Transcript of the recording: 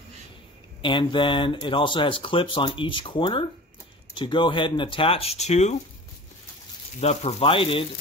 And then it also has clips on each corner to go ahead and attach to the provided